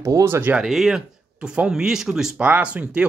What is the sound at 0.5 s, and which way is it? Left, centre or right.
Speech, centre.